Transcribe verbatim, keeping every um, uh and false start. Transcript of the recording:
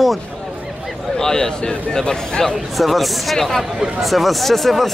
آه يا سيدي صفر ستة صفر ستة صفر ستة صفر.